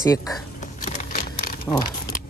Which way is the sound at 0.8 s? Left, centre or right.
Left.